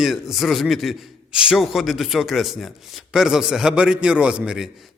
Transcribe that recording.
Зрозуміти, що входить до цього креслення. Перш за все, габаритні розміри.